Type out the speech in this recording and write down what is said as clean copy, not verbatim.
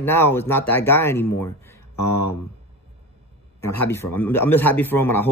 Now is not that guy anymore. And I'm happy for him. I'm just happy for him, and I hope.